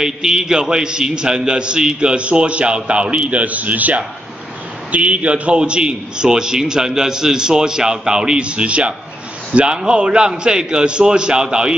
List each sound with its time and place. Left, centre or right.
0.0 s a man's voice: centre